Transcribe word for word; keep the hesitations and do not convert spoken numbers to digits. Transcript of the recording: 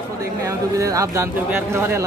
को देखने आया हूँ क्योंकि आप जानते हो कि यार घर वाले।